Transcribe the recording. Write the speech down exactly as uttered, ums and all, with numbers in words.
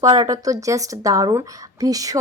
পরাটা তো জাস্ট দারুণ, ভীষণ।